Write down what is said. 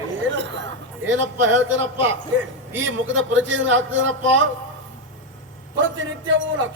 ಏನಪ್ಪ ಹೇಳ್ತೇನಪ್ಪ, ಈ ಮುಖದ ಪರಿಚಯ ಆಗ್ತದೇನಪ್ಪ? ಪ್ರತಿನಿತ್ಯವೂ.